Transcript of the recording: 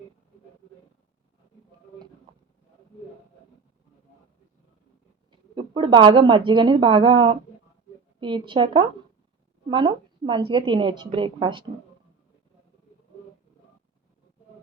ఇప్పుడు బాగా మజ్జిగ అనేది బాగా పీల్చాక మనం మంచిగా తినేయచ్చు బ్రేక్ఫాస్ట్ని.